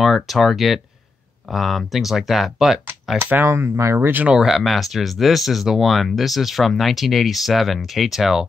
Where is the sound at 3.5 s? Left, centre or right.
Right.